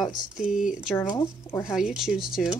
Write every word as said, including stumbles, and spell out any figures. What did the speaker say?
The journal or how you choose to.